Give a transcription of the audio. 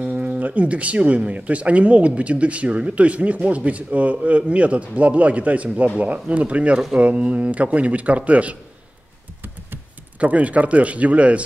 Индексируемые, то есть они могут быть индексируемыми, то есть в них может быть метод бла-бла, getItem бла-бла, ну, например, какой-нибудь кортеж является.